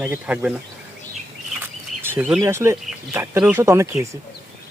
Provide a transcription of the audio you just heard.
নাকি থাকবে না, সেজন্য আসলে ডাক্তারের ওষুধ অনেক খেয়েছি।